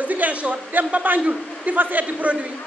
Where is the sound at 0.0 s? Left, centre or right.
Right.